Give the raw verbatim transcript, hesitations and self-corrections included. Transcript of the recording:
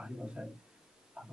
ありません。あの。